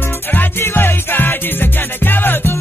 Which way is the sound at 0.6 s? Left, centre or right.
Left.